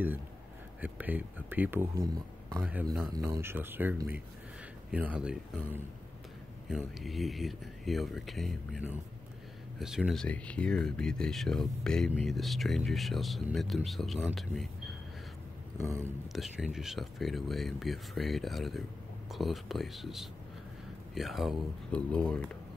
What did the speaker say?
A people whom I have not known shall serve me. You know how they, you know, he overcame, you know. As soon as they hear of me, they shall obey me. The strangers shall submit themselves unto me. The strangers shall fade away and be afraid out of their close places. Yahweh, the Lord.